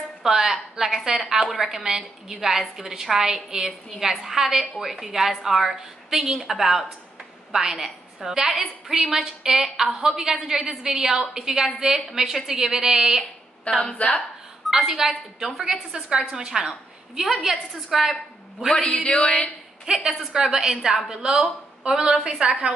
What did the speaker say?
But like I said, I would recommend you guys give it a try if you guys have it or if you guys are thinking about buying it. So that is pretty much it. I hope you guys enjoyed this video. If you guys did, make sure to give it a thumbs up. Also, you guys, don't forget to subscribe to my channel. If you have yet to subscribe, what are you doing? Hit that subscribe button down below or my little face icon.